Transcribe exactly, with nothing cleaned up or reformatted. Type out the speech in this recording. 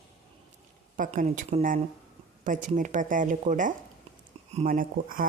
పక్కనుంచుకున్నాను. పచ్చిమిరపకాయలు కూడా మనకు.